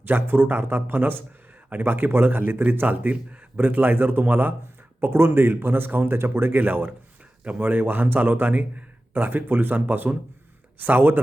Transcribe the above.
Jackfruit अर्थात फणस आणि बाकी फळं खाल्ली तरी चालतील. ब्रेथलायझर तुम्हाला पकडून देईल फणस खाऊन त्याच्यापुढे गेल्यावर. त्यामुळे वाहन चालवताना ट्रॅफिक पोलिसांपासून सावध.